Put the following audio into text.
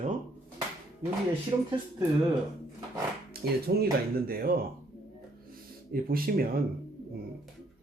여기에 실험 테스트 종이가 있는데요. 보시면.